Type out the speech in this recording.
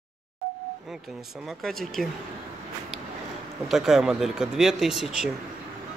Вот они, самокатики. Вот такая моделька 2000.